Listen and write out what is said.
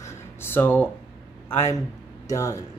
So I'm done.